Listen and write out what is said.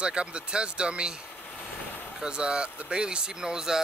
Like I'm the test dummy, because the Baileigh team knows